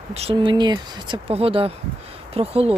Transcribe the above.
Що мені ця погода прохолодна.